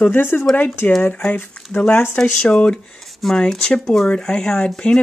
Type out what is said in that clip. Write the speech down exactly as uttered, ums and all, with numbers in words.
So this is what I did. I've the last I showed my chipboard, I had painted.